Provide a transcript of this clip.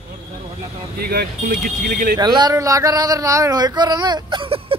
ಈಗ ಫುಲ್ ಗಿಚ್ ಗಿಲಿ ಗಿಲಿ. ಎಲ್ಲಾರು ಲಾಗರ್ ಆದ್ರೆ ನಾವೇನು ಹೊಯ್ಕೋರನ?